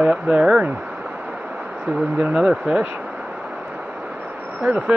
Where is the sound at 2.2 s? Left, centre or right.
Centre.